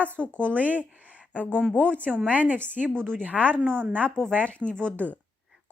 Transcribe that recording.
Коли гомбовці у мене всі будуть гарно на поверхні води.